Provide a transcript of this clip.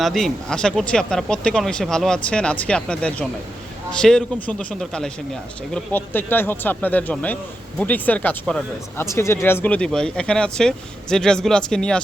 নাদিম। আশা করছি আপনারা প্রত্যেক অনেক বেশি ভালো আছেন। আজকে আপনাদের জন্য সেরকম সুন্দর সুন্দর কালেকশন নিয়ে আসছে। এগুলো প্রত্যেকটাই হচ্ছে আপনাদের জন্য বুটিক্সের কাজ করা ড্রেস। আজকে যে ড্রেসগুলো দিব, এখানে আছে যে ড্রেসগুলো আজকে নিয়ে।